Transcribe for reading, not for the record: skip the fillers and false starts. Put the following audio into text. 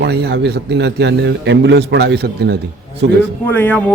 પણ અહીંયા આવી શકતી નથી અને એમ્બ્યુલન્સ પણ આવી શકતી નથી. શું કહેશો? બિલકુલ અહીંયા.